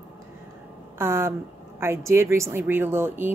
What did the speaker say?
I did recently read a little